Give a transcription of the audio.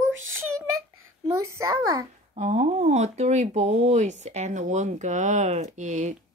쉬는 무서워. Oh, three boys and one girl.